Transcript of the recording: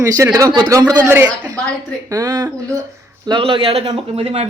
Mission ಇಟ್ಕೊಂಡ್ ಕುತ್ಕೊಂಡ್ಬಿಡ್ತದ್ರಿ. ಬಾಳ ಇತ್ರಿ. ಲೋಗ್ ಲೋಗ್ ಎರಡು ಗಂಡ್ ಮಕ್ಳು ಮದ್ವೆ ಮಾಡಿ.